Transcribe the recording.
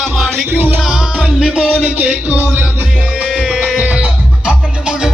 മാണിക്കൂല, പല്ല് പോലും തേക്കൂല.